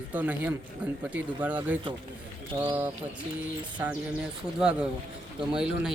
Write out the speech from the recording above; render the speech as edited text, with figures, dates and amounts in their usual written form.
તો નહીં એમ ગણપતિ ડુબાડવા ગઈ તો પછી સાંજે મેં શોધવા ગયો તો મળ્યો નહીં.